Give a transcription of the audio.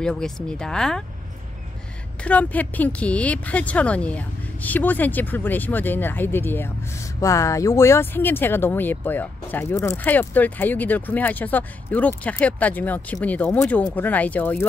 올려보겠습니다. 트럼펫 핑키 8,000원이에요. 15cm 풀분에 심어져 있는 아이들이에요. 와, 요거요, 생김새가 너무 예뻐요. 자, 요런 화엽들 다육이들 구매하셔서 요렇게 화엽 따주면 기분이 너무 좋은 그런 아이죠. 요.